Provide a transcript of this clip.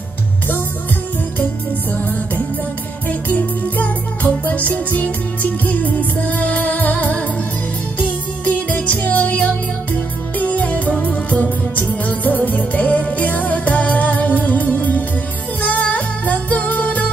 五彩的光线，迷人的音乐，予我心情真轻松。甜甜的笑容，你的舞步，前后左右在摇动。男男女女。